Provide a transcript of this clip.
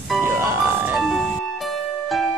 Yan.